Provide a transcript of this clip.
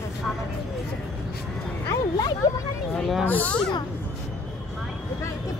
I like it.